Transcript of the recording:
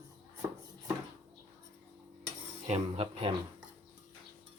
แฮมครับแฮม